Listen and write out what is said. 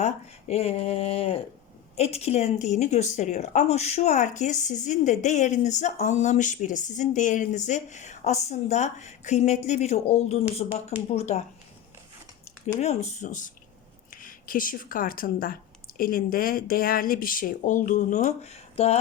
Etkilendiğini gösteriyor. Ama şu var ki sizin de değerinizi anlamış biri. Sizin değerinizi aslında kıymetli biri olduğunuzu bakın burada görüyor musunuz? Keşif kartında elinde değerli bir şey olduğunu da.